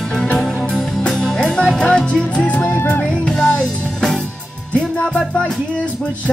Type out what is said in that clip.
And my conscience is wavering light, dim now but by years would shine.